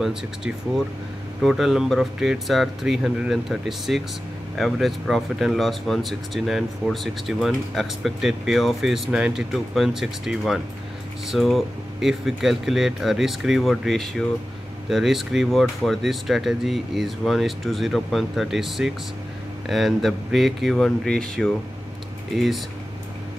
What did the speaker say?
164. Total number of trades are 336. Average profit and loss 169,461. Expected payoff is 92.61. So if we calculate a risk reward ratio, the risk reward for this strategy is 1:0.36 and the break even ratio is